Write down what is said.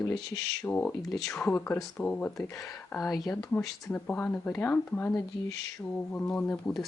Дивлячись, що і для чого використовувати. Я думаю, що це непоганий варіант. Маю надію, що воно не буде.